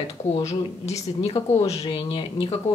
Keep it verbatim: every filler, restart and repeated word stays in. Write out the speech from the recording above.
Кожу, действительно, никакого жжения, никакого.